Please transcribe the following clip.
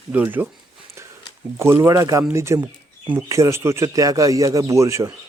દોરજો. ગોલવાડા ગામની જે મુખ્ય રસ્તો છે ત્યાં આગળ અહીંયા આગળ બોર છે.